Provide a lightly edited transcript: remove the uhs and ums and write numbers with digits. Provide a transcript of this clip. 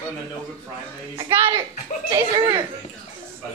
On the Nova Prime ladies. I got her. Taser her.